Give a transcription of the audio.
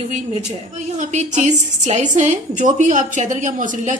हुई मिर्च है। और यहाँ पे चीज स्लाइस हैं, जो भी आप चेडर या मोज़रेला।